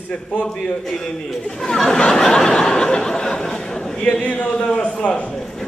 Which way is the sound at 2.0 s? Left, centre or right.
Centre.